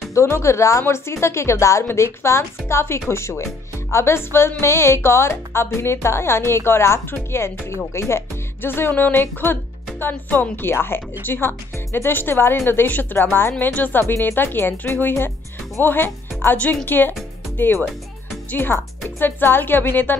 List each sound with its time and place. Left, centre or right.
0.1 s speech: left
18.5 s speech: left